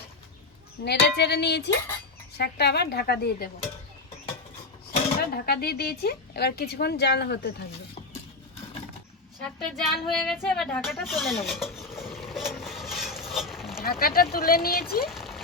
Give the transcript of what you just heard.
নেড়ে চেড়ে নিয়েছি, শাকটা আবার ঢাকা দিয়ে দেব। শাকটা ঢাকা দিয়ে দিয়েছি, এবার কিছুক্ষণ জাল হতে থাকবে। শাকটা জাল হয়ে গেছে, এবার ঢাকাটা তুলে নেব। ঢাকাটা তুলে নিয়েছি।